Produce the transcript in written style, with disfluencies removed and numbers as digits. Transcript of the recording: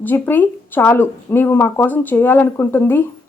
జిప్రీ, చాలు. నీవు మా కోసం చేయాలనుకుంటుంది.